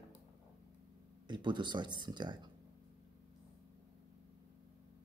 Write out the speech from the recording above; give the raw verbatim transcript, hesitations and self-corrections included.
ال podocytes بتاعتنا.